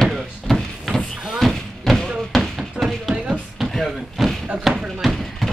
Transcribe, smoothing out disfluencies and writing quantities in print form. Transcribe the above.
Huh? Tony Gallegos? Kevin. A girlfriend of mine.